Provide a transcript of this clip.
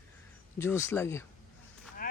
জোস লাগে।